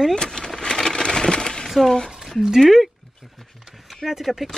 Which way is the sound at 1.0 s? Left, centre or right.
Left.